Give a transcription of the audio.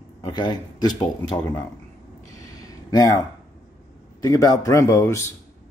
Okay, this bolt I'm talking about. Now, think about Brembos.